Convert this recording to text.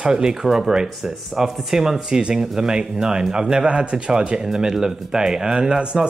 Totally corroborates this. After 2 months using the Mate 9, I've never had to charge it in the middle of the day, and that's not